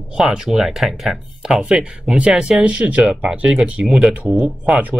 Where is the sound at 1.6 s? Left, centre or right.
Centre.